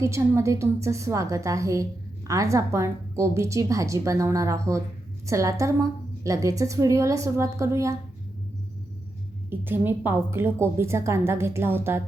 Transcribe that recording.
किचनमध्ये तुमचं स्वागत आहे. आज आपण कोबीची भाजी बनवणार आहोत. चला तर मग लगेचच व्हिडिओला सुरुवात करूया. इथे मी पाव किलो कोबीचा कांदा घेतला होता.